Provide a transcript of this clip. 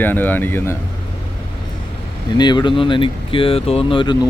ആണ് കാണിക്കുന്നത്. ഇനി ഇവിടെ നിന്ന് എനിക്ക് തോന്നുന്ന ഒരു